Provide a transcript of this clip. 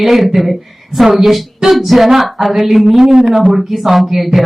ಇರ್ತೀವಿ. ಸೊ ಎಷ್ಟು ಜನ ಅದರಲ್ಲಿ ಮೀನಿಂಗ್ ನ ಹುಡುಕಿ ಸಾಂಗ್ ಕೇಳ್ತೀರಾ?